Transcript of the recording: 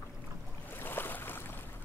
(no speech)